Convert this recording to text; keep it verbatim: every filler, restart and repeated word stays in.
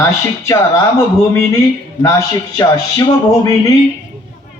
नाशिकच्या रामभूमीनी, नाशिकच्या शिवभूमीनी.